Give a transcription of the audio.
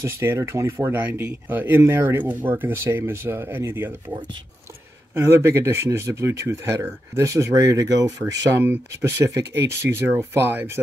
A standard 2490 in there, and it will work the same as any of the other boards. Another big addition is the Bluetooth header. This is ready to go for some specific HC05s.